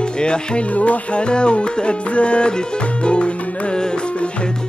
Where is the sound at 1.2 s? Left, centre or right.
Left.